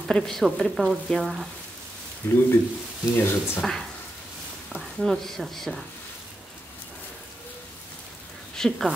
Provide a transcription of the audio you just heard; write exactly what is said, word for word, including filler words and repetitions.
При все, прибалдела. Любит нежиться. А, ну все, все. Шикарно.